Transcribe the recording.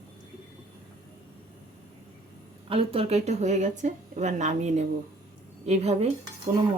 আলুর তরকারিটা হয়ে গেছে, এবার নামিয়ে নেব। এইভাবে কোনো।